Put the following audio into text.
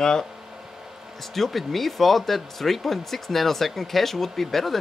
Stupid me thought that 3.6 nanosecond cache would be better than